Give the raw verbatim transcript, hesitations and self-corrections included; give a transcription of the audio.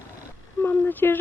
Mam nadzieję, że